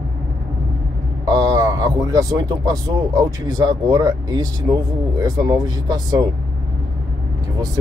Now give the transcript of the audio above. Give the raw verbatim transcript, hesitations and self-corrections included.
A, a congregação então passou a utilizar agora este novo, essa nova digitação, que você